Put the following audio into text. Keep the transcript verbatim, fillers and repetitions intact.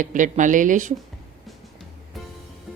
એક પ્લેટમાં લઈ લઈશું.